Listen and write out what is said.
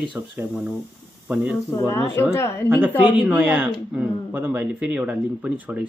Subscribe गर्नु पनि गर्नुहोस् हो। अन्त फेरि नयाँ पदम भाइले फेरि एउटा लिङ्क पनि छोडेको।